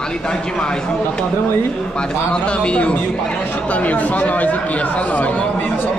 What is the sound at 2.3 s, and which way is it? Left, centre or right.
Speech, left.